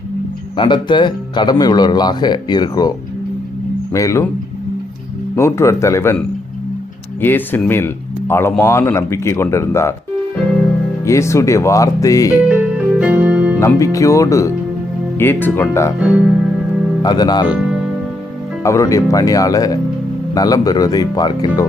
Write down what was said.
நடத்த கடமை உள்ளவர்களாக இருக்கிறோம். மேலும் நூற்றுவர் தலைவன் இயேசுவின் மேல் ஆழமான நம்பிக்கை கொண்டிருந்தார். இயேசுடைய வார்த்தையை நம்பிக்கையோடு ஏற்றுக்கொண்டார். அதனால் அவருடைய பணியாளர் நலம் பெறுவதை பார்க்கின்றோம்.